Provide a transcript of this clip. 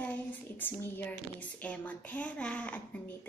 Guys, it's me, your Miss Emotera, at nandito